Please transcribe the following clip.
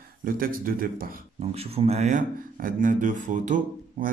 Le texte de départ. Donc شوفوا معايا، عندنا deux photos.